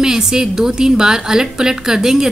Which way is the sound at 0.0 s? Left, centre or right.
Centre.